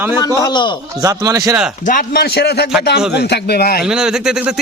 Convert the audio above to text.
মান ভালো। জাত মানে সেরা। জাত মান সেরা থাকবে, দাম কম থাকবে ভাই। মিনার ভাই, দেখতে দেখতে।